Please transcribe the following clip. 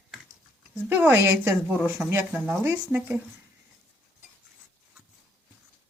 Збиваю яйце з борошном, як на налисники.